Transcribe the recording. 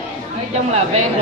Nói chung là ven.